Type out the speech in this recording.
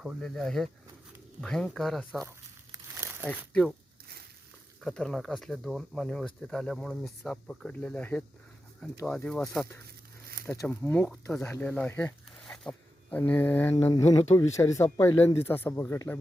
दाखवलेले आहे. भयंकर असा ॲक्टिव्ह खतरनाक असले दोन मानवी वस्तीत आल्यामुळे मी साप पकडलेले आहेत आणि तो आदिवासात त्याच्या मुक्त झालेला आहे. आणि नंदून तो विषारी साप पहिल्यांदाच असा पकडला.